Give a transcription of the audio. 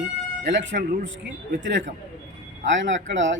Election రూల్స్కి వ్యతిరేకం. ఆయన అక్కడ.